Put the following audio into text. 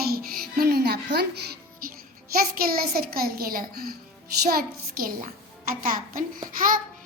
आहे, म्हणून आपण ह्या स्केलला सर्कल केलं, शॉर्ट स्केलला. आता आपण हा.